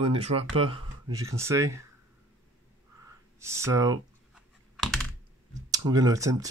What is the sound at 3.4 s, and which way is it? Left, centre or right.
Computer keyboard, centre.